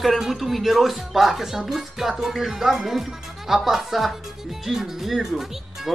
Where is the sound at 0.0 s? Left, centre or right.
Centre.